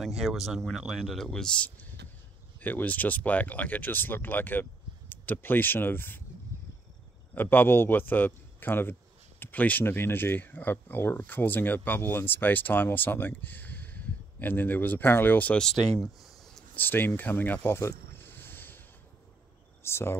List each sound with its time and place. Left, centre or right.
0.0 s speech: centre
2.6 s speech: left
7.3 s speech: left
15.6 s speech: centre
16.7 s speech: left
19.8 s speech: left